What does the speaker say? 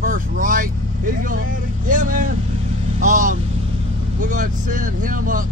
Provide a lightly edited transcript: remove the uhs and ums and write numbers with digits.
First right. He's going to, yeah, man. We're going to send him up.